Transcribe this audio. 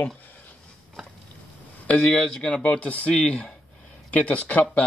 As you guys are going to about to see, get this cup back.